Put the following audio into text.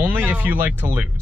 Only if you like to lose.